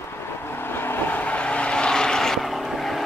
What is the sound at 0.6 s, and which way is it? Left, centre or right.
Vehicle, left.